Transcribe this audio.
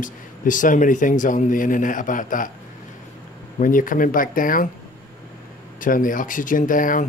There's so many things on the internet about that. When you're coming back down, turn the oxygen down.